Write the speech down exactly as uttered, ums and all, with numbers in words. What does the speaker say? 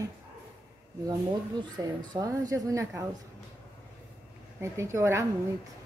Meu amor do céu, só Jesus na causa. A gente tem que orar muito.